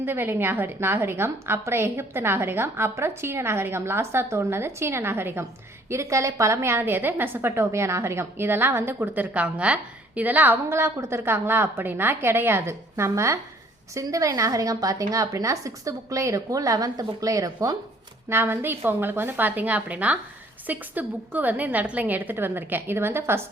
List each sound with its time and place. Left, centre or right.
0.0 s a woman's voice: right
18.3 s a woman's voice: right